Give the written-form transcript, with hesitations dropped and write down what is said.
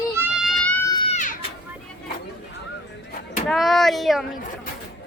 લ્યો મિત્રો.